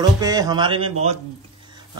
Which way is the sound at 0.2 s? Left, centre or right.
Centre.